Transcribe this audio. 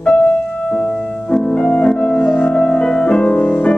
(no speech)